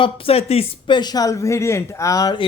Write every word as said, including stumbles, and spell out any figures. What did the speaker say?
সবচাইতে special variant আর।